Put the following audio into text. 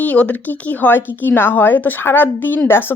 ওদের কি কি হয় কি কি না হয়। তো সারাদিন ব্যস্ত।